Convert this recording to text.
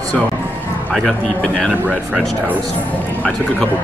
So I got the banana bread French toast. I took a couple